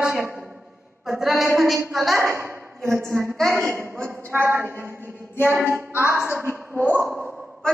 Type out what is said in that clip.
आवश्यक है। पत्र लेखन एक कला है, यह जानकारी वह छात्र यानी कि विद्यार्थी आप सभी को।